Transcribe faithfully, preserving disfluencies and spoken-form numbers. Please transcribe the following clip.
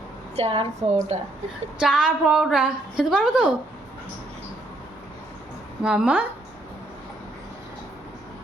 চার পরোটা। চার পরোটা খেতে পারবো তো মামা?